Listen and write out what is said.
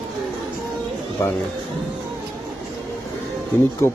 பாருங்க, இனிக்கோ.